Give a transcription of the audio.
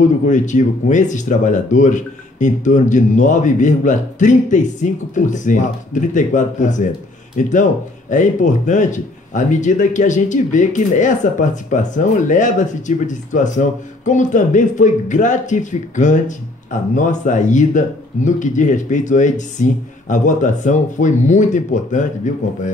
Coletivo com esses trabalhadores em torno de 9,35%, 34%. Então, é importante, à medida que a gente vê que essa participação leva a esse tipo de situação, como também foi gratificante a nossa ida no que diz respeito ao EDSIM. A votação foi muito importante, viu, companheiro?